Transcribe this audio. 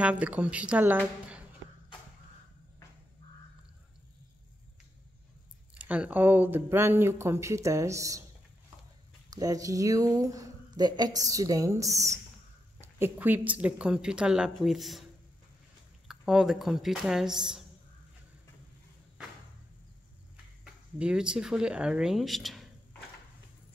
Have the computer lab and all the brand new computers that you, the ex-students, equipped the computer lab with. All the computers beautifully arranged.